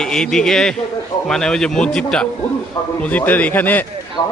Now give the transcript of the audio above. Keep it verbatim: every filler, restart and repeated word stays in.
এইদিকে মানে ওই যে মসজিদটা, মসজিদটার এখানে।